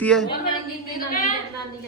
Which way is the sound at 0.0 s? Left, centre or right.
Centre.